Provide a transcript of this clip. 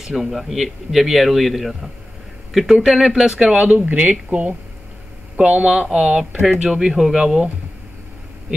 लूँगा। ये जब ये एरो ये दे रहा था कि टोटल में प्लस करवा दो ग्रेड को, कॉमा, और फिर जो भी होगा वो।